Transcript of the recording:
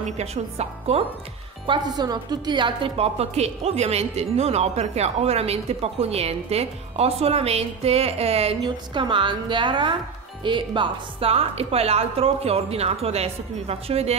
Mi piace un sacco. Qua ci sono tutti gli altri pop che ovviamente non ho perché ho veramente poco niente. Ho solamente Newt Scamander e basta. E poi l'altro che ho ordinato adesso che vi faccio vedere.